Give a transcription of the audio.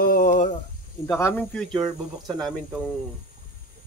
So, in the coming future, bubuksan namin tong